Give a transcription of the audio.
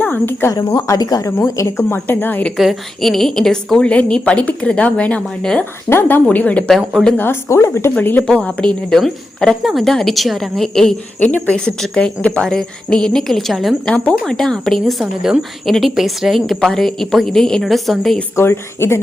அங்கீகாரமும் அதிகாரமும் எனக்கு மட்டும்தான் இருக்கு. இனி இந்த ஸ்கூல்ல நீ படிப்பிக்கிறதா வேணாமான்னு நான் தான் முடிவெடுப்பேன். ஒழுங்கா ஸ்கூலை விட்டு வெளியில போ அப்படின்னதும் ரத்னா வந்து அதிர்ச்சி ஆறாங்க. ஏய் என்ன பேசிட்டு இருக்க, இங்க பாரு, நீ என்ன கிழிச்சாலும் நான் போக மாட்டேன் அப்படின்னு சொன்னதும், என்னடி பேசுற, இங்க பாரு, இப்போ இது என்னோட சொந்த ஸ்கூல், இதை